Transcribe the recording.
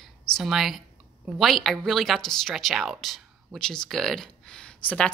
So my white, I really got to stretch out, which is good. So that's